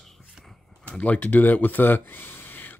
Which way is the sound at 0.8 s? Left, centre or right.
Centre.